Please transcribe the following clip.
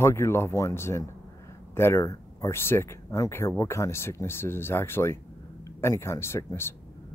Hug your loved ones in that are sick. I don't care what kind of sickness it is, actually, any kind of sickness.